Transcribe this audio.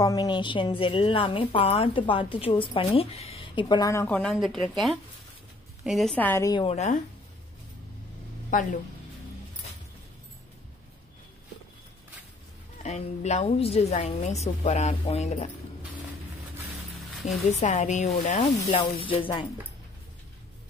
Combinations எல்லாமே பார்த்து பார்த்து சூஸ் பண்ணி இப்போல்லாம் நான் கொண்டாந்துட்டுருக்கேன். இது சாரியோட பல்லு அண்ட் ப்ளவுஸ் டிசைனுமே சூப்பராக இருக்கும் இதில். இது சாரியோட ப்ளவுஸ் டிசைன்.